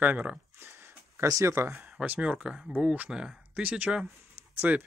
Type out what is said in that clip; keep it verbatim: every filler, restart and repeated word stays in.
Камера. Кассета восьмерка бэушная тысяча, цепь.